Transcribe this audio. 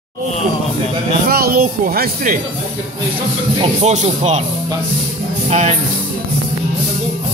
A local history of Possilpark, and.